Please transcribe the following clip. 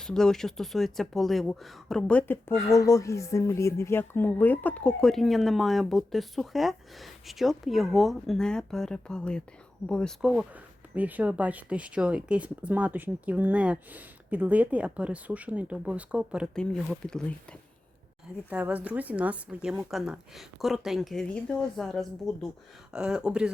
Особливо, що стосується поливу, робити по вологій землі. Ні в якому випадку коріння не має бути сухе, щоб його не перепалити. Обов'язково, якщо ви бачите, що якийсь з маточників не підлитий, а пересушений, то обов'язково перед тим його підлийте. Вітаю вас, друзі, на своєму каналі. Коротеньке відео. Зараз буду обрізати.